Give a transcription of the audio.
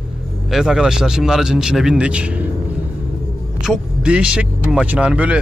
Evet arkadaşlar, şimdi aracın içine bindik. Çok değişik bir makine. Hani böyle.